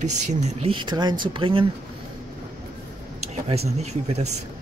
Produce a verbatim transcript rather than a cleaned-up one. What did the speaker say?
Bisschen Licht reinzubringen. Ich weiß noch nicht, wie wir das